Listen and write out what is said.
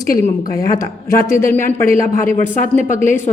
મુશ્કેલીમાં મુકાયા હતા. રાત્રિ દરમિયાન પડેલા ભારે વરસાદને પગલે.